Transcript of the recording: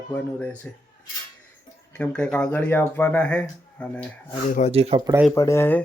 રાખવાનું રહેશે, કેમ કે કાગળિયા આપવાના છે. અને આ દેખો, હજી કપડાં પડ્યા છે.